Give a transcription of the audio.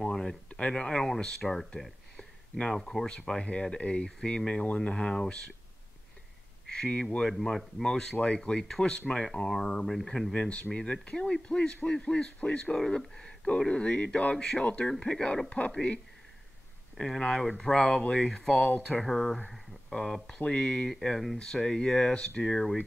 want to start that. Now, of course, if I had a female in the house, she would most likely twist my arm and convince me that, can we please, please, please, please go to the dog shelter and pick out a puppy? And I would probably fall to her plea and say, yes, dear, we